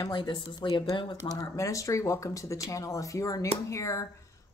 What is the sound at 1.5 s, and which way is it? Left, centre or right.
Speech, left.